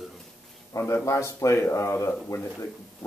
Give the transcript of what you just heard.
On that last play, when